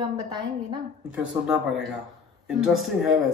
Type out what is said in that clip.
हम बताएंगे ना। फिर सुनना पड़ेगा। इंटरेस्टिंग है वैसे।